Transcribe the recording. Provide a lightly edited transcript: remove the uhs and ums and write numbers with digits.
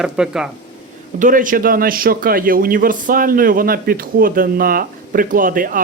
РПК. До речі, дана щока є універсальною, вона підходить на приклади.